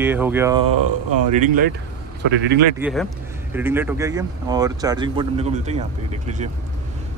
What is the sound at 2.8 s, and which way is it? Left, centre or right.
Speech, centre.